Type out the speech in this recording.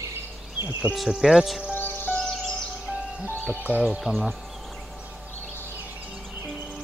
Это C5. Вот такая вот она.